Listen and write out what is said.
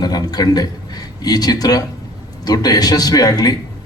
ನಾನು ಕಂಡೆ. ಈ ಚಿತ್ರ ದೊಡ್ಡ ಯಶಸ್ವಿ ಆಗಲಿ.